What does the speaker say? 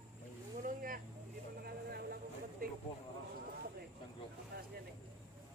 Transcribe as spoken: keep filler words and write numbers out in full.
Yung uno nga, hindi pa nakakala, wala akong banting. Grupo, Tuktok eh. Isang grupo. Taas niyan eh.